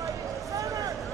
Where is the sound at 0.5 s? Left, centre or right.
Right.